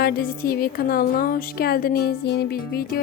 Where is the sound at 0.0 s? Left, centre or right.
Left.